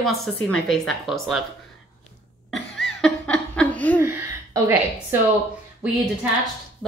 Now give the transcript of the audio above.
Wants to see my face that close, love. Okay, so we detached